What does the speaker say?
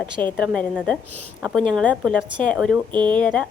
ക്ഷേത്രം വരുന്നത്. അപ്പോൾ ഞങ്ങൾ പുലർച്ചെ ഒരു 7:30.